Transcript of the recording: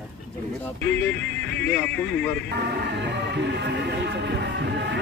आपको भी मुबारक।